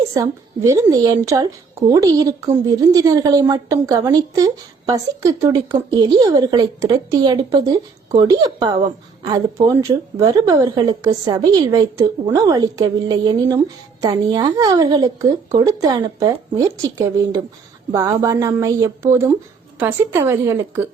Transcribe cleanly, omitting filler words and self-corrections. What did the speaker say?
விருந்து என்றால் கூடியிருக்கும் விருந்தினர்களை மட்டும் கவனித்து பசிக்கு துடிக்கும் எளியவர்களை துரத்தி அடிப்பது கொடிய பாவம். அதுபோன்று வருபவர்களுக்கு சபையில் வைத்து உணவு அளிக்கவில்லை எனினும் தனியாக அவர்களுக்கு கொடுத்து அனுப்ப முயற்சிக்க வேண்டும். பாபா நம்மை எப்போதும் பசித்தவர்களுக்கு